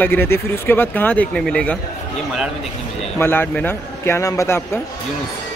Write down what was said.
लगी रहती है। फिर उसके बाद कहाँ देखने मिलेगा? ये मलाड में देखने मिल जाएगा। मलाड में ना। क्या नाम बता आपका? यूनुस।